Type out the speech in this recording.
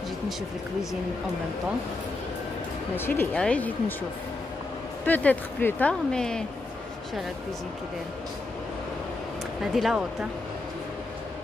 جيت نشوف ال cuisine en même temps، ماشي ليا، غير جيت نشوف، peut-être plus tard، mais شوف la cuisine كي دايرة. هادي la haute.